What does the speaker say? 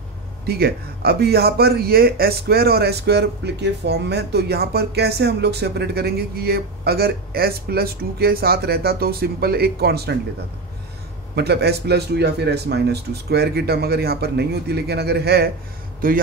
ठीक है। अभी यहाँ पर ये s square और s square के फॉर्म में, तो यहाँ पर कैसे हम लोग सेपरेट करेंगे कि ये अगर s plus 2 के साथ रहता तो सिंपल एक कांस्टेंट लेता था, मतलब s plus 2 या फिर s minus 2, square की टर्म अगर यहाँ पर नहीं होती, लेकिन अगर है तो।